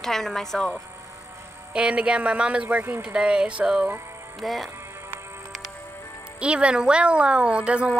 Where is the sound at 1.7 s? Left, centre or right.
Centre.